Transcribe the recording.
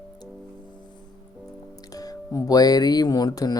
বয়েরি মূর্ধন্য।